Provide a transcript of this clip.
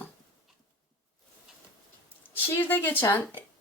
Şiirde geçen